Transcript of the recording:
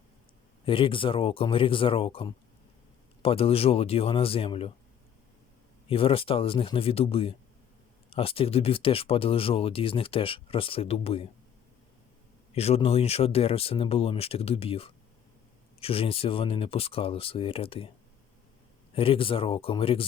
Рік за роком, рік за роком падали жолуді його на землю, і виростали з них нові дуби, а з тих дубів теж падали жолуді, і з них теж росли дуби. І жодного іншого деревця не було між тих дубів. Чужинців вони не пускали в свої ряди. Рік за роком, рік.